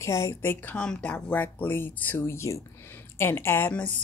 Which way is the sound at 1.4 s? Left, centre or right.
Left.